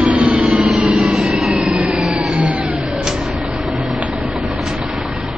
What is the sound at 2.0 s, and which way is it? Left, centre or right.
Vehicle, centre.